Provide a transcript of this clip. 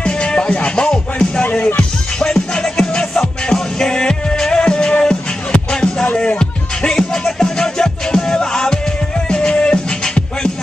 Bayamón. Cuéntale, cuéntale que beso mejor que él. Cuéntale, dile que esta noche tú me vas a ver. Cuéntale.